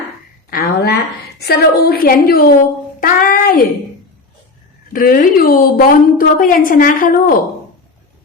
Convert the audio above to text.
เอาละสระอูเขียนอยู่ใต้ หรืออยู่บนตัวพยัญชนะคะลูก?